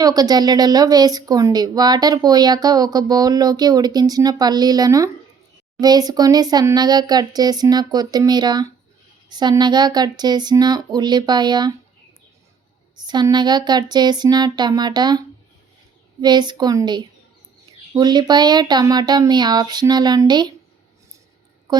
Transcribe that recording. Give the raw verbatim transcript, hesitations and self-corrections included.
ఒక జల్లెడలో వేసుకోండి. వాటర్ పోయాక ఒక బౌల్లోకి ఉడికించిన పల్లీలను వేసుకొని సన్నగా కట్ చేసిన కొత్తిమీర, సన్నగా కట్ చేసిన ఉల్లిపాయ, సన్నగా కట్ చేసిన టమాటా వేసుకోండి. ఉల్లిపాయ, టమాటా మీ ఆప్షనల్ అండి.